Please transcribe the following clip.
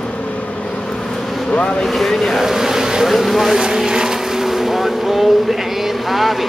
Riley Jr. Close on Bald and Harvey.